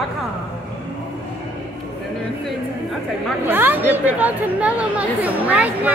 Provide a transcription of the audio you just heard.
And then see, I take my Y'all need to go to Mellow Mushroom right now.